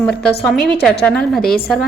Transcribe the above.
समर्थ स्वामी विचार चॅनलमध्ये सर्वांचे.